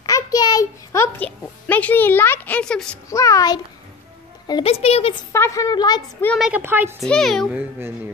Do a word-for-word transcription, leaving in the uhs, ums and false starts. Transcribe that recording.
Okay, hope you make sure you like and subscribe. And if this video gets five hundred likes, we'll make a part two.